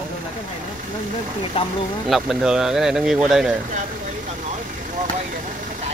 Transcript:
Là cái này nó ngay tâm luôn á. Lọc bình thường là cái này nó nghiêng qua đây nè.